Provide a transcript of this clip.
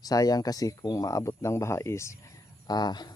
Sayang kasi kung maabot ng baha is